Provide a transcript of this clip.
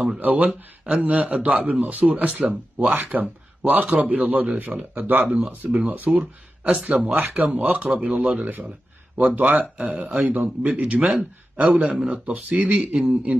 الأول أن الدعاء بالمأثور أسلم وأحكم وأقرب إلى الله جل وعلا. الدعاء بالمأثور أسلم وأحكم وأقرب إلى الله جل وعلا. والدعاء أيضا بالإجمال أولى من التفصيل إن.